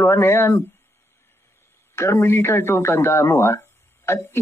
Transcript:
Na yan. Carmelita, ito ang tandaan mo ha. At